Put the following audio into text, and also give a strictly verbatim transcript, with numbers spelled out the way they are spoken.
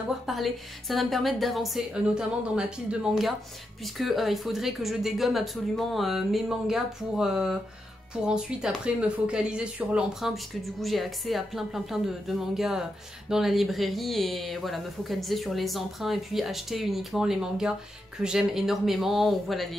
Avoir parlé. Ça va me permettre d'avancer, euh, notamment dans ma pile de mangas, puisque euh, il faudrait que je dégomme absolument euh, mes mangas pour, euh, pour ensuite après me focaliser sur l'emprunt, puisque du coup j'ai accès à plein plein plein de, de mangas dans la librairie, et voilà, me focaliser sur les emprunts et puis acheter uniquement les mangas que j'aime énormément, ou voilà, les